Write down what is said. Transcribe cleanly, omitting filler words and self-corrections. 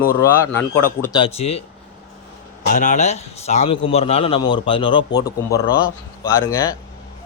100 ரூபா நன்கொடை கொடுத்தாச்சு. அதனால் சாமி கும்பிட்றனால நம்ம ஒரு 11 ரூபா போட்டு கும்பிட்றோம். பாருங்கள்.